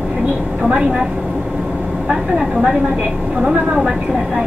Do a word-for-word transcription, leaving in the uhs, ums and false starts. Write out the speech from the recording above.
次、止まります。バスが止まるまでそのままお待ちください。